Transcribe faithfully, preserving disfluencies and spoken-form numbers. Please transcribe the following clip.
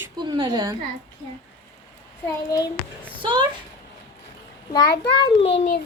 Bunların. Kalkıyor. Söyleyeyim. Sor. Nerede anneniz?